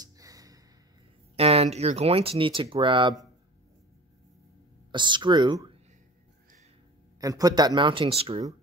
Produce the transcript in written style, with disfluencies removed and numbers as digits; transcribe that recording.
And you're going to need to grab a screw and put that mounting screw.